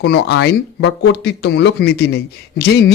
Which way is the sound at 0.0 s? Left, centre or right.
Left.